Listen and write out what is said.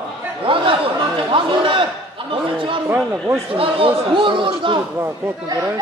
Правильно, 8, 8, 44, 2. Код набираете.